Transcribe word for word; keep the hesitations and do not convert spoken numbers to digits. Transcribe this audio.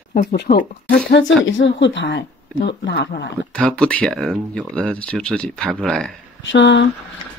还不臭，它它自己是会排，都拉出来了。它不舔，有的就自己排不出来。是吗？